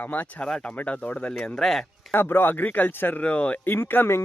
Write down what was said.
ಸಮಾಚಾರ ಟೊಮೆಟೊ ತೋಟದಲ್ಲಿ ಅಂದರೆ, bro, agriculture income.